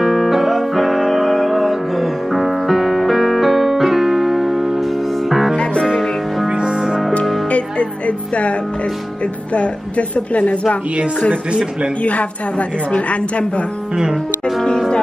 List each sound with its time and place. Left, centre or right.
0.0 s music: centre
6.5 s music: right
7.4 s music: left
9.5 s a woman's voice: left
12.0 s a woman's voice: left